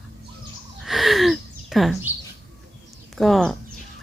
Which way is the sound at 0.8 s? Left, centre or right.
Centre.